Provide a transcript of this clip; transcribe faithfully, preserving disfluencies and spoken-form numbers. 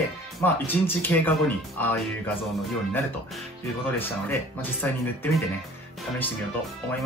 まあ、いちにち経過後にああいう画像のようになるということでしたので、まあ、実際に塗ってみてね、試してみようと思います。